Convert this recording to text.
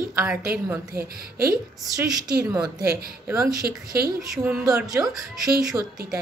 আর্টের মধ্যে, এই সৃষ্টির মধ্যে, এবং সেই সৌন্দর্য, সেই সত্যিটা।